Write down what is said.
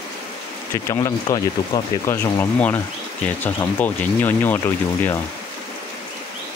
Coob coob leej koj ces tus koj piav koj zoo los muaj na, ces txog thaum npauj ces nyuaj nyuaj rau yus li os.